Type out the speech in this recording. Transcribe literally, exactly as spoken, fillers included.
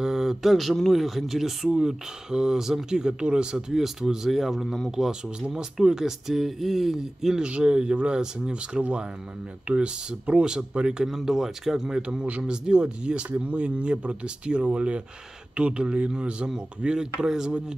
Также многих интересуют замки, которые соответствуют заявленному классу взломостойкости и, или же являются невскрываемыми. То есть просят порекомендовать, как мы это можем сделать, если мы не протестировали тот или иной замок. Верить производителю.